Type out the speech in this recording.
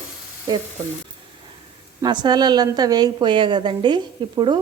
వేపుకుందాం. మసాలాలంతా వేగిపోయాయి కదండి. ఇప్పుడు.